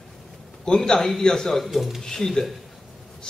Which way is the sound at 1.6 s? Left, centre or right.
Centre.